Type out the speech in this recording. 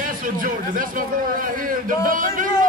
Nashville, Georgia. That's my boy right here, Devon.